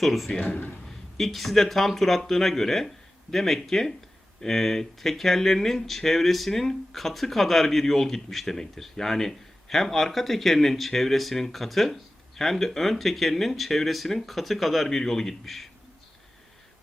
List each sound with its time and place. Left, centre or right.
0.0 s speech: centre
0.3 s speech: left
1.1 s a man's voice: centre